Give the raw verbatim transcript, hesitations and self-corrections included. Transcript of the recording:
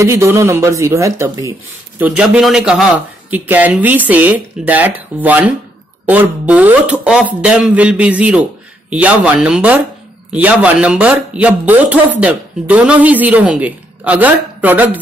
यदि दोनों number zero है तब भी। तो जब इन्होंने कहा कि can we say that one or both of them will be zero, या वन नंबर या वन नंबर या both of them, दोनों ही जीरो होंगे अगर प्रोडक्ट।